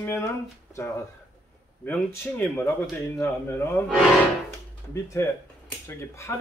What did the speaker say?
보면은 자, 명칭이 뭐라고 되어 있나 하면은 밑에 저기.